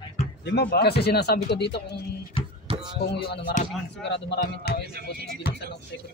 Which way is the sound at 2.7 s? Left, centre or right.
Centre.